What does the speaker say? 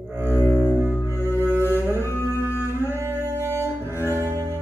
(no speech)